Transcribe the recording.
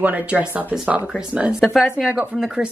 Want to dress up as Father Christmas. The first thing I got from the Christmas